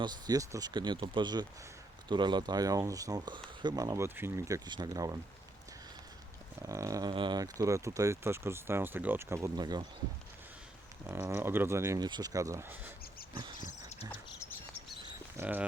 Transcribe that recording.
Jest troszkę nietoperzy, które latają, zresztą chyba nawet filmik jakiś nagrałem, które tutaj też korzystają z tego oczka wodnego. Ogrodzenie im nie przeszkadza.